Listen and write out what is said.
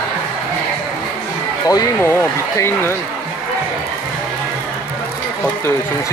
거의 뭐 밑에 있는 것들 중심.